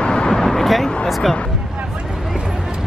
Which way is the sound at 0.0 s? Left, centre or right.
Left.